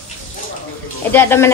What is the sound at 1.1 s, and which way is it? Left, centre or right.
Speech, centre.